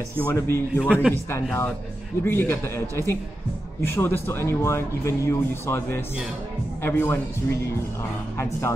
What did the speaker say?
You want to really stand out. You'd really get the edge. I think you show this to anyone, even you saw this. Yeah. Everyone is really hands down.